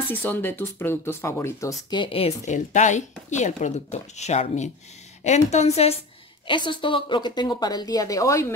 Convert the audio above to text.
Si son de tus productos favoritos, que es el Thai y el producto Charmin. Entonces, eso es todo lo que tengo para el día de hoy.